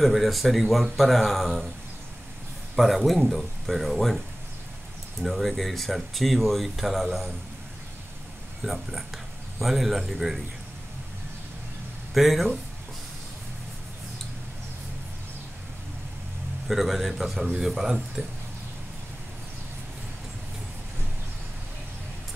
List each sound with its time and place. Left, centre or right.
0.0 s speech: centre
2.7 s speech: centre
5.2 s speech: centre
8.6 s speech: centre
12.1 s speech: centre
16.6 s speech: centre
18.2 s speech: right